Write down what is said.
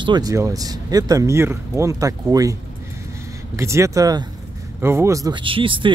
Что делать? Это мир, он такой. Где-то воздух чистый,